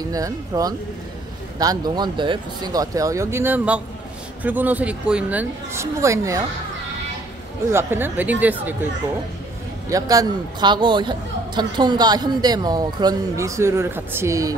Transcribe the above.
있는 그런 난 농원들 부스인 것 같아요. 여기는 막 붉은 옷을 입고 있는 신부가 있네요. 여기 앞에는 웨딩드레스를 입고 있고, 약간 과거 전통과 현대 뭐 그런 미술을 같이